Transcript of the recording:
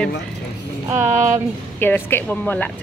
Yeah, let's get one more lactose.